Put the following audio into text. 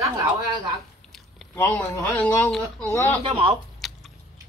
Lát lậu ha gật. Ngon mà hỏi ngon ngon. Cho một.